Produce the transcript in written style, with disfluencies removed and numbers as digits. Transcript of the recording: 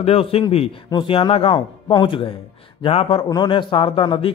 देव सिंह भी मुसियाना गांव पहुंच गए, जहां पर उन्होंने शारदा नदी